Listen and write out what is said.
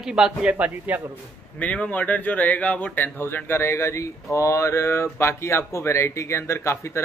की बात की जाए पाजी, क्या करोगे? मिनिमम ऑर्डर जो रहेगा वो 10,000 का रहेगा जी। और बाकी आपको वैरायटी के अंदर काफ़ी तरह।